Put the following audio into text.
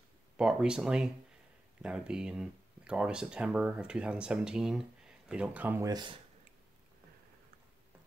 bought recently. That would be in like August, September of 2017. They don't come with